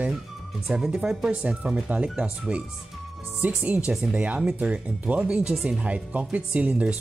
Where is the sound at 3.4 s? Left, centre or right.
Right.